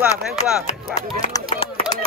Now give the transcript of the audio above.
Clap, hand clap, hand clap.